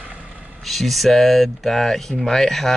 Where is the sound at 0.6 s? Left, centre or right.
Centre.